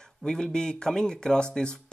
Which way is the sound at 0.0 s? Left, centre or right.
Centre.